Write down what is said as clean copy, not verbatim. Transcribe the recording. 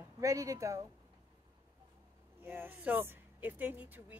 Ready to go. Yeah. So if they need to reach